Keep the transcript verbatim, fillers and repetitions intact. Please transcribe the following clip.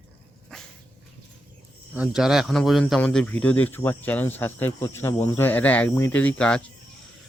আর যারা এখনও পর্যন্ত আমাদের ভিডিও দেখছো বা চ্যানেল সাবস্ক্রাইব করছো না বন্ধুরা, এটা এক মিনিটেরই কাজ।